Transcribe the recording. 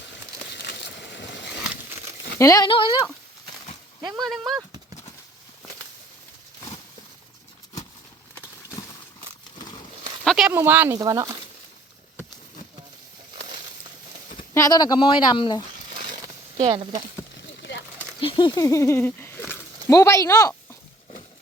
เห็นแล้วไอ้โน่ เห็นแล้ว เร่งมือ เร่งมือ เฮาเก็บมื้อวานนี่แต่ว่าเนาะ เนี่ย ต้นนั้นก็มอยดำเลย แก่แล้วไปจ้ะ บูไปอีกเนาะ